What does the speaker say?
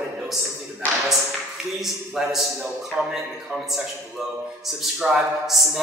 To know something about us, please let us know. Comment in the comment section below. Subscribe, smash.